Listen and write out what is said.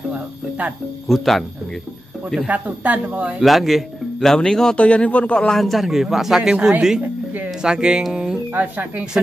Hutan. Hutan nggih. Dekat hutan pokoke. Lah nggih. Lah menika toyanipun kok lancar nggih, Pak. Saking pundi? Saking Saking.